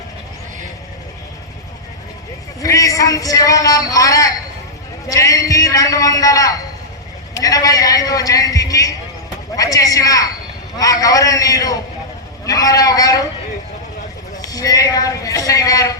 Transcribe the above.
శ్రీ సంత్ సేవాలాల్ మహారాజ్ జయంతి 285వ జయంతికి వచ్చేసిన మా గౌరవనీయులు ఎంఆర్రావు గారు, సిఐ గారు, ఎస్ఐ గారు.